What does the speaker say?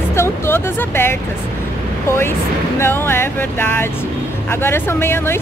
Estão todas abertas, pois não é verdade. Agora são meia-noite.